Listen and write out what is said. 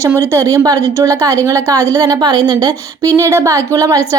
ഒരു തെറിയും പറഞ്ഞിട്ടുള്ള കാര്യങ്ങളൊക്കെ അതിൽ തന്നെ പറയുന്നുണ്ട്. പിന്നീട് ബാക്കിയുള്ള മത്സര